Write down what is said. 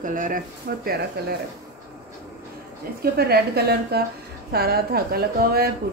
Colour है, बहुत प्यारा कलर है। इसके ऊपर रेड कलर का सारा धागा लगा हुआ है।